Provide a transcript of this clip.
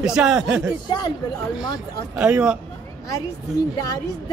بتتقل بالالماظ أصلا. أيوه. عريس مين ده؟ عريس.